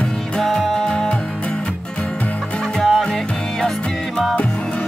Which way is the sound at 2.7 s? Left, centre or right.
Centre.